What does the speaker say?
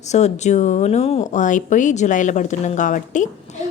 So June అయిపోయి జూలైలో పడుతున్నాం కాబట్టి.